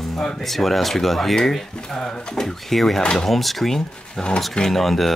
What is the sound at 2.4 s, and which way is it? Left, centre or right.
Speech, centre.